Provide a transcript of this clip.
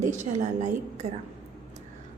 संदेशाला like करा.